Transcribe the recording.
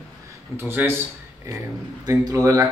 Entonces, dentro de la